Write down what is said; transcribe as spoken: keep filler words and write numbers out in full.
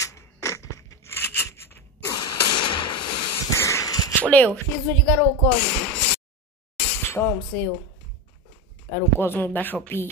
Valeu, X um de Garoto Cosmo. Toma, seu. Garoto Cosmo da Shopee.